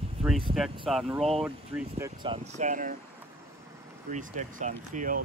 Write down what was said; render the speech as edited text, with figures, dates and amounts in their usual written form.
3 sticks on road, 3 sticks on center, 3 sticks on field.